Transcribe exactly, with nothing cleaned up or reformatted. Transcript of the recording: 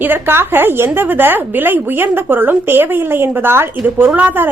இதற்காக எந்தவித விலை உயர்ந்த பொருளும் தேவையில்லை என்பதால் இது பொருளாதார.